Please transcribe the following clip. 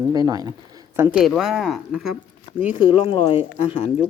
ไปหน่อยนะสังเกตว่านะครับ นี่คือร่องรอยอาหารยุบ